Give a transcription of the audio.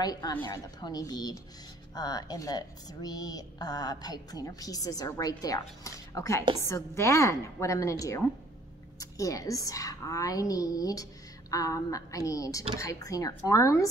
Right on there, the pony bead and the three pipe cleaner pieces are right there. Okay, so then what I'm gonna do is I need pipe cleaner arms.